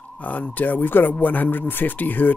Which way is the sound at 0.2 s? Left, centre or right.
Left.